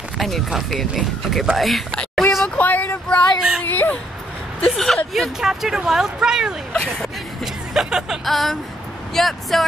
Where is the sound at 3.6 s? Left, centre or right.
Left.